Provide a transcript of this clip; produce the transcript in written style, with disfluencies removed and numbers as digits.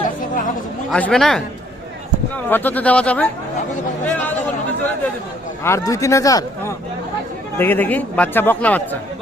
আসবে না? কততে দেওয়া যাবে? আর 2-3 হাজার। দেখি দেখি, বাচ্চা বকনা বাচ্চা।